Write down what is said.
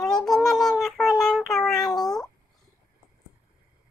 Ready na rin ako ng kawali.